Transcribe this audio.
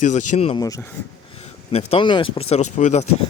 Зачинено, може. Не втомлююсь про це розповідати.